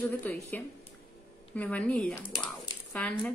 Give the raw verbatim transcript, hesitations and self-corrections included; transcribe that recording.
Δεν το είχε. Με βανίλια. Wow. Θα είναι.